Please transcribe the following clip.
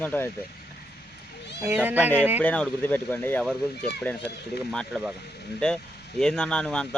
అయితే తప్పండి. ఎప్పుడైనా ఒకటి గుర్తుపెట్టుకోండి, ఎవరి గురించి ఎప్పుడైనా సరే చెడుగా మాట్లాడబాకండి. అంటే ఏందన్నా నువ్వు అంత.